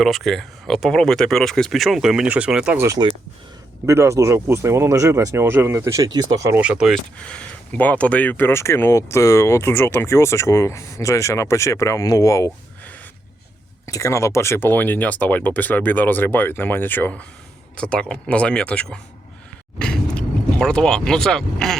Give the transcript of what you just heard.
Пирожки. От попробуйте пирожки з печёнкою, мені щось вони так зайшли. Біляш дуже вкусний, воно не жирне, з нього жир не тече, тісто хороше. То есть багато де їв пирожки, ну от тут в жовтому кіосочку женщина пече, прям ну вау. Тільки треба в першій половині дня ставати, бо після обіду розгрібають, нема нічого. Це так вам, на заметочку. Братва, ну це.